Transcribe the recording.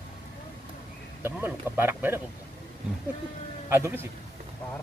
Demen ke barak beda kok. Aduh sih.